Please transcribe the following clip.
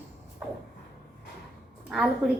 ಹಾಲು ಕುಡಿ.